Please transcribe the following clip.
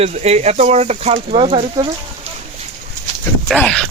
এই এত বড় একটা খাল কিভাবে পার হবে?